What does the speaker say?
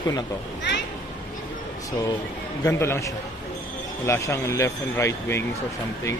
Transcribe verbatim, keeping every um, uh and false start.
Ko na to. So, ganito lang siya. Wala siyang left and right wings or something.